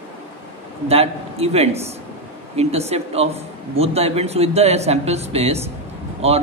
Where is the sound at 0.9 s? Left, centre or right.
Right.